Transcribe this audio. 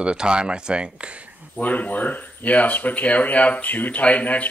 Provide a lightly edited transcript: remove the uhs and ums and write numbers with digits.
Of the time, I think. Would it work? Yes, but can't we have two TitanX